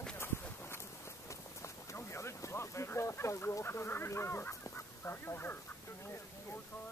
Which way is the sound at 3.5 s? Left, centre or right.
Left.